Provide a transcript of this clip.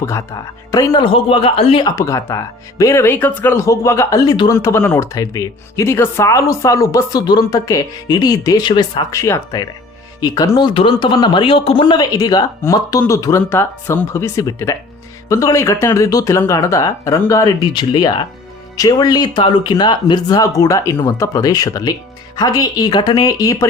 ಅಪಘಾತ, ಟ್ರೈನಲ್ಲಿ ಹೋಗುವಾಗ ಅಲ್ಲಿ ಅಪಘಾತ, ಬೇರೆ ವೆಹಿಕಲ್ಸ್ಗಳಲ್ಲಿ ಹೋಗುವಾಗ ಅಲ್ಲಿ ದುರಂತವನ್ನು ನೋಡ್ತಾ ಇದ್ವಿ. ಇದೀಗ ಸಾಲು ಸಾಲು ಬಸ್ಸು ದುರಂತಕ್ಕೆ ಇಡೀ ದೇಶವೇ ಸಾಕ್ಷಿ ಆಗ್ತಾ ಇದೆ. ಈ ಕರ್ನೂಲ್ ದುರಂತವನ್ನ ಮರೆಯೋಕ್ಕೂ ಮುನ್ನವೇ ಇದೀಗ ಮತ್ತೊಂದು ದುರಂತ ಸಂಭವಿಸಿಬಿಟ್ಟಿದೆ. ಬಂಧುಗಳೇ, ಈ ಘಟನೆ ನಡೆದಿದ್ದು ತೆಲಂಗಾಣದ ರಂಗಾರೆಡ್ಡಿ ಜಿಲ್ಲೆಯ ಚೇವಳ್ಳಿ ತಾಲೂಕಿನ ಮಿರ್ಜಾಗೂಡ ಎನ್ನುವಂಥ ಪ್ರದೇಶದಲ್ಲಿ. ಹಾಗೆ ಈ ಘಟನೆ ಈ